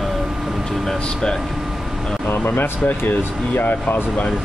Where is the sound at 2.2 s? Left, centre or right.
Left.